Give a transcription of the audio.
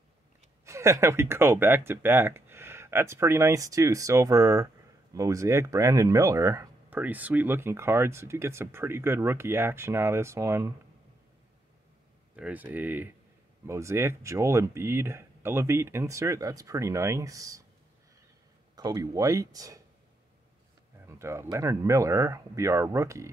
There we go, back to back. That's pretty nice too. Silver Mosaic Brandon Miller. Pretty sweet looking cards. We do get some pretty good rookie action out of this one. There's a Mosaic Joel Embiid Elevate insert. That's pretty nice. Coby White. And Leonard Miller will be our rookie.